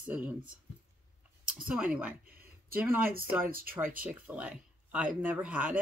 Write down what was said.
Decisions. So anyway, Jim and I decided to try Chick-fil-A. I've never had it.